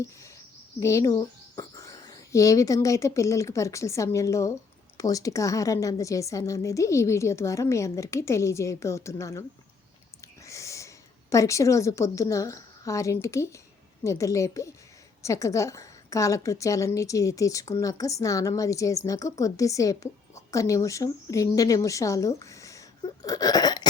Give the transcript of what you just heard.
నేను ఏ విధంగా అయితే పిల్లలకి పరీక్షల సమయంలో పౌష్టికాహారాన్ని అందజేశాను అనేది ఈ వీడియో ద్వారా మీ అందరికీ తెలియజేయబోతున్నాను. పరీక్ష రోజు పొద్దున 6ంటికి నిద్రలేపి చక్కగా కాలకృత్యాలన్నీ తీర్చుకున్నాక, స్నానం అది చేసినాక కొద్దిసేపు ఒక్క నిమిషం 2 నిమిషాలు.